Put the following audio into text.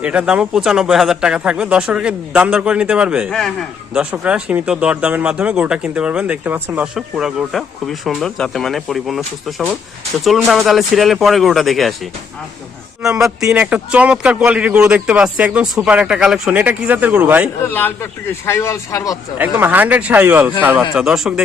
এটার দামও 95,000 টাকা থাকবে। দর্শকরা কি দাম দর করে নিতে পারবে? হ্যাঁ হ্যাঁ। দর্শকরা সীমিত দর দামের মাধ্যমে গরুটা কিনতে পারবেন। দেখতে পাচ্ছেন দর্শক, পুরো গরুটা খুবই সুন্দর, যাতে মানে পরিপূর্ণ সুস্থ সবল। তো চলুন ভাই, আমরা তাহলে সিরিয়ালের পরে গরুটা দেখে আসি। আচ্ছা। নাম্বার 3, একটা চমৎকার কোয়ালিটির গরু দেখতে পাচ্ছি, একদম সুপার একটা কালেকশন। এটা কি জাতের গরু ভাই? এটা লাল টকটকে সাইওয়াল ষাঁড় বাচ্চা। একদম 100 শাহিওয়াল ষাঁড় বাচ্চা। দর্শক।